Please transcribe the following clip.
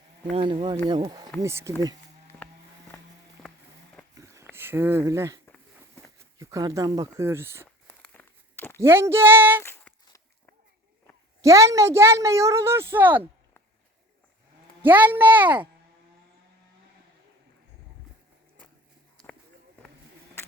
Yani var ya, oh mis gibi. Şöyle yukarıdan bakıyoruz. Yenge! Gelme gelme, yorulursun. Gelme.